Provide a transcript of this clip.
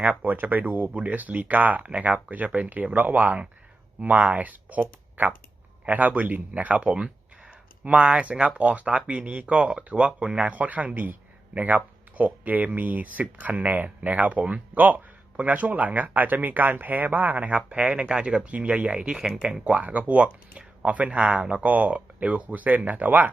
ครับผมจะไปดูบุนเดสลีกานะครับ ก็จะเป็นเกมระหว่าง ไมนซ์พบกับแฮร์ธ่าเบอร์ลินนะครับผม ไมนซ์นะครับออกสตาร์ทปีนี้ก็ถือว่าผลงานค่อนข้างดีนะครับ 6 เกมมี 10 คะแนนนะครับผมก็ผลงานช่วงหลังนะอาจจะมีการแพ้บ้างนะครับ แพ้ในการเจอกับทีมใหญ่ๆ ที่แข็งแกร่งกว่าก็พวก ฮอฟเฟนไฮม์แล้วก็เลเวอร์คูเซ่นนะแต่ว่า